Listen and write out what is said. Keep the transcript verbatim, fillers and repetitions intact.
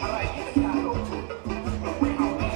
อะไรที่เป็นการลงทุน ไม่เอา